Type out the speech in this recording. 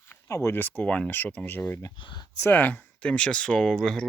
Або дискування, що там вже вийде. Це тимчасово вигружає.